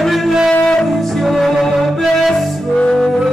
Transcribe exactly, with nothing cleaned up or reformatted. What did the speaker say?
Love is your best.